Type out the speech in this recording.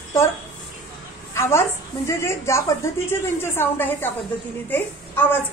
तर आवाज म्हणजे जे ज्या पद्धतीचे त्यांचे साऊंड आहे त्या पद्धतीने ते आवाज.